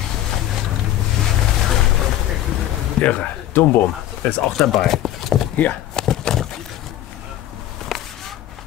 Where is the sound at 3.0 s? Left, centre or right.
Left.